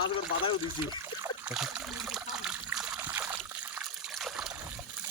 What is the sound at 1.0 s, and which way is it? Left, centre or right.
Trickle, centre.